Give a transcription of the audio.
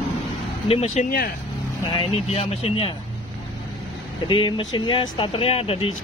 Ini mesinnya. Nah, ini dia mesinnya. Jadi mesinnya starternya ada di